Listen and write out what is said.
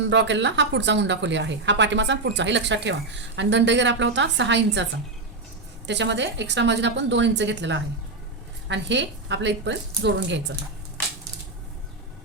Draw केलेला हा पुढचा मुंडा खोली आहे, हा पाठीमागचा पुढचा, हे लक्षात ठेवा. आणि दंडघेर आपला होता 6 इंचाचा, त्याच्यामध्ये एक्स्ट्रा मार्जिन आपण 2 इंच घेतलेला आहे आणि हे आपल्या इथपर्यंत जोडून घ्यायचं आहे.